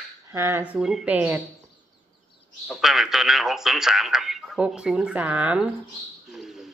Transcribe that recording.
508 เพิ่มอีกตัวหนึ่ง 603 ครับ 603